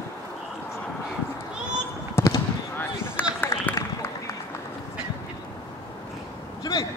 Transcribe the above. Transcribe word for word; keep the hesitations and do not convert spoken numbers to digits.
Jimmy!